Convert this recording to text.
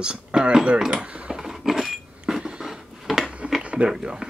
All right, there we go. There we go.